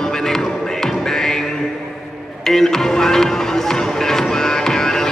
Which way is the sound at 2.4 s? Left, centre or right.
Centre.